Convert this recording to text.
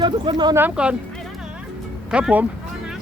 ทุกคนมาเอาน้ำก่อน ครับผม